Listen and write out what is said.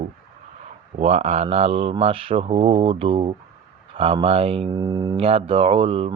ওয়া আনাল মাশহুদু ফামান ইয়াদউল।